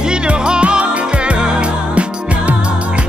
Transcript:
In your heart, girl.